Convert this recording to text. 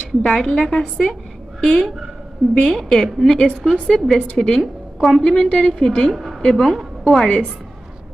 Diet লেখা আছে EBF, মানে exclusive breast feeding, complimentary feeding এবং ORS।